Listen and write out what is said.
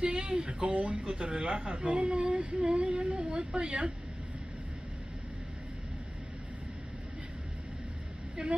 Sí. Es como único te relajas, No, no, no, yo no voy para allá. Yo no.